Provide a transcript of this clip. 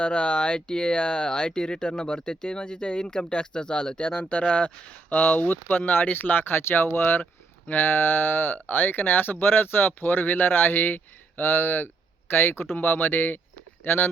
IT return भरते, ते म्हणजे ते इन्कम टॅक्सचं आलं. त्यानंतर उत्पन्न 2.5 लाखाच्या वर आहे का नाही, असं बरंच फोर व्हीलर आहे काही कुटुंबामध्ये. त्यानंतर.